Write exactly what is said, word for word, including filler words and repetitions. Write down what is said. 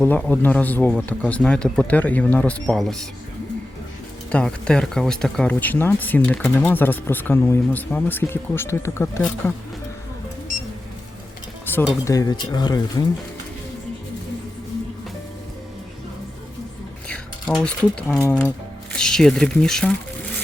Була одноразова така, знаєте, потер і вона розпалась. Так, терка ось така ручна, цінника нема. Зараз проскануємо з вами, скільки коштує така терка. сорок дев'ять гривень. А ось тут а, ще дрібніша.